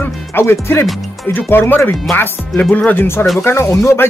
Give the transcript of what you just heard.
ଆଉ ଏଥିରେ ବି ଏଇ ଯୋଉ କର୍ମରେ ବି ମାସ୍ ଲେବୁଲର ଜିନିଷ ରହିବ, କାରଣ ଅନୁଭବ ଭାଇ।